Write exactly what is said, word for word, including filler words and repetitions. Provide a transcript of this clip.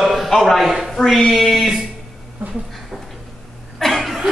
All right, freeze.